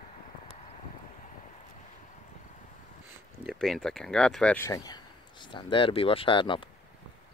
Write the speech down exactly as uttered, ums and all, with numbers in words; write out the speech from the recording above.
Ugye pénteken gátverseny, aztán derbi vasárnap.